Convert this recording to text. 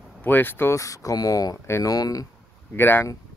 Puestos como en un gran